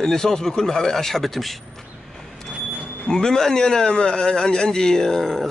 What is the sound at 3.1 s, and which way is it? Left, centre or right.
A man's voice, centre.